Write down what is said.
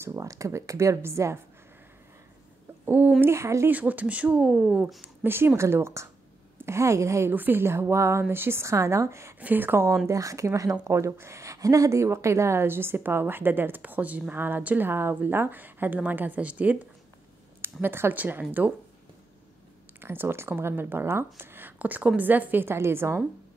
زوار كبير بزاف ومليح عليه شغل تمشو ماشي مغلوق، هايل هايل، وفيه الهواء ماشي سخانه، فيه courant d'air كيما حنا نقولوا. هنا هذه وقيله je sais pas وحده دارت projet مع راجلها ولا هاد ال magasin جديد، ما دخلتش لعندو، أنا صورت لكم غير من برا. قلت لكم بزاف فيه تاع les hommes.